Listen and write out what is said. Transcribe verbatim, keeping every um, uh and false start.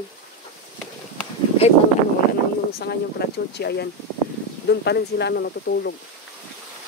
Kahit nang ano, wala nang yung sanga yung kalachuchi, ayan. Doon pa rin sila ano, natutulog.